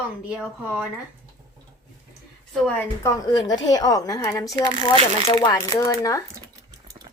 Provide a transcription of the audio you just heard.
ล่องเดียวพอนะ ส่วนกล่องอื่นก็เทออกนะคะ น้ำเชื่อมเพราะว่าเดี๋ยวมันจะหวานเกินเนาะ